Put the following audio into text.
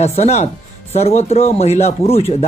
या सणात सर्वत्र महिला पुरुष.